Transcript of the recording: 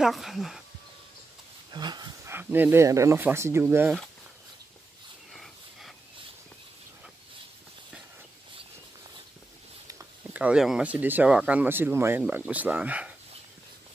Ini ada yang renovasi juga. Kalau yang masih disewakan masih lumayan bagus lah.